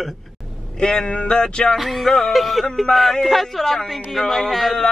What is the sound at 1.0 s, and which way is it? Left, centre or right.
Speech, left.